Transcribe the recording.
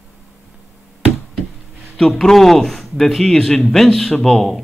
To prove that he is invincible.